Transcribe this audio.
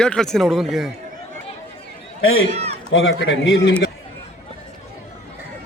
ಯಾಕೆ ಕಳ್ಸಿನ ಹುಡುಗನಿಗೆ? ಏಯ್, ಹೋಗ ಆ ಕಡೆ, ನೀರ್ ನಿಮ್ಗೆ.